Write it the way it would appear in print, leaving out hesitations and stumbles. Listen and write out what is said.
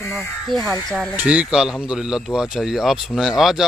सुनाओ, क्या हाल चाल है? ठीक है, अल्हम्दुलिल्लाह, दुआ चाहिए। आप सुनाएं आज।